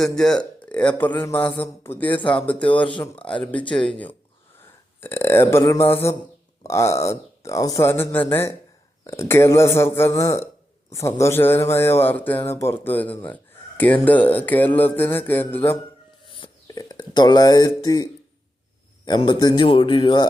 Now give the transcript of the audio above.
5 April മാസം പുതിയ സാമ്പത്തിക വർഷം ആരംഭിച്ചു കഴിഞ്ഞു. ഏപ്രിൽ മാസം അവസാനം തന്നെ കേരള സർക്കാരിന് സന്തോഷകരമായ വാർത്തയാണ് പുറത്തു വരുന്നത്. കേരളത്തിന് കേന്ദ്രം 985 കോടി രൂപ.